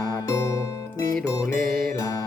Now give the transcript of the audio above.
โด มีโดเรลา